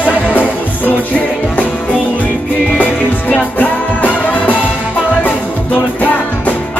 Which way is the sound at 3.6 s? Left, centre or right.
Left.